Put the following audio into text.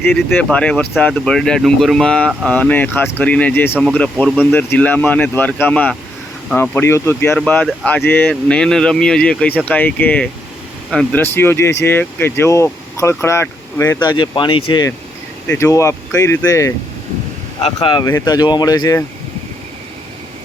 જે રીતે ભારે વરસાદ બરડા ડુંગરમાં અને ખાસ કરીને જે સમગ્ર પોરબંદર જિલ્લામાં અને દ્વારકામાં પડ્યો હતો, ત્યારબાદ આજે નયનરમ્ય જે કહી શકાય કે દ્રશ્યો જે છે કે જેવો ખળખળાટ વહેતા જે પાણી છે તે જોવો આપ કઈ રીતે આખા વહેતા જોવા મળે છે.